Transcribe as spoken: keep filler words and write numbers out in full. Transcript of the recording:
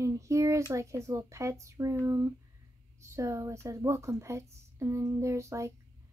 And here is like his little pets room. So it says welcome pets, and then there's like